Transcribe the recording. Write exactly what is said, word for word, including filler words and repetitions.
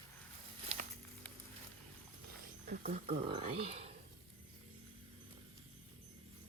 ก็ก็ก็